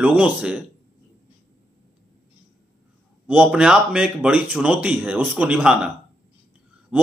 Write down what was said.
लोगों से, वो अपने आप में एक बड़ी चुनौती है, उसको निभाना। वो।